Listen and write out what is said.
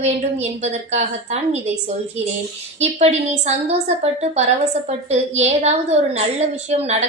வேண்டும் என்பதற்காகத்தான் இதை சொல்கிறேன். இப்படி நீ சந்தோஷப்பட்டு பரவசப்பட்டு ஏதாவது ஒரு நல்ல விஷயம்.